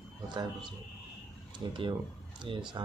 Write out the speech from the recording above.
होता है कुछ। एक ये।